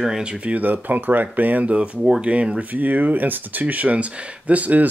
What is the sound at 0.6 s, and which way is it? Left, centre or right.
Speech, right.